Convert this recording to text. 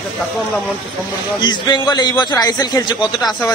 তাকেও আমরা মঞ্চে সম্বর্ধনা। ইস্ট বেঙ্গল এই বছর আইএসএল খেলছে, কতটা আশাবাদী?